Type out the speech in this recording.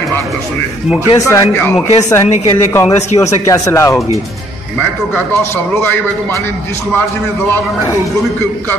बात न सुने। मुकेश सहनी के लिए कांग्रेस की ओर से क्या सलाह होगी? मैं तो कहता हूँ सब लोग आइए। मैं तो माननीय नीतीश कुमार जी भी दबाव में, मैं तो उनको भी कहता।